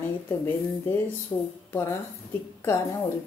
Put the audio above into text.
அனைத்து வெந்து சூப்பராக திக்கான ஒரு.